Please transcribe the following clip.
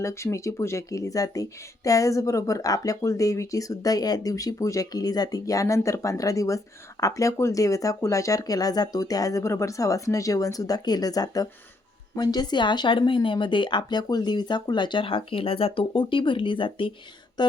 लक्ष्मीची पूजा केली जाते. त्याचबरोबर आपल्या कुलदेवीची सुद्धा या दिवशी पूजा केली जाते. यानंतर 15 दिवस आपल्या कुलदेवीचा कुलाचार केला जातो. त्याचबरोबर सवासणं जेवणसुद्धा केलं जातं. म्हणजेच या आषाढ महिन्यामध्ये आपल्या कुलदेवीचा कुलाचार हा केला जातो, ओटी भरली जाते. तर.